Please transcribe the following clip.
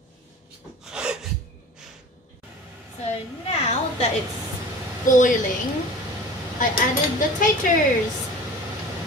So now that it's boiling, I added the taters.